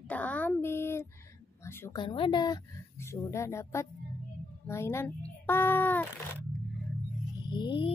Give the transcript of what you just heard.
Kita ambil, masukkan wadah. Sudah dapat mainan 4. Oke.